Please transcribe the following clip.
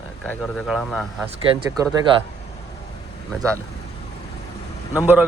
काय करतोय कळा ना. हा स्कॅन चेक करतोय का नाही? चाल नंबर.